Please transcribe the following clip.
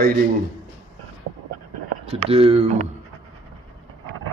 Waiting to do.